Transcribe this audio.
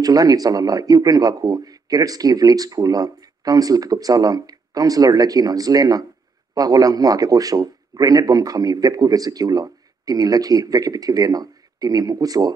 Chulani tsala la Ukraine ghakhu Koretsky village phu lo council küküptsa lo councillor lakhi no züle no pa ghola nguakeqo shou grenade bomb khami vepku vetsükeu lo timi lakhi vekipithive no timi 26.